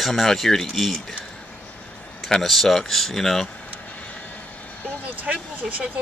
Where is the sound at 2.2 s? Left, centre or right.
Centre.